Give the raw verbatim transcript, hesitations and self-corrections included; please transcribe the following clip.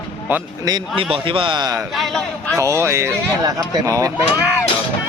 อ๋อนี่นี่บอกที่ว่า เขาไอ้ นี่แหละครับแต่มันเป็นแบรนด์ ครับ